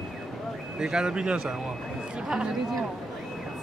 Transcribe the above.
你揀咗邊張相喎？自拍。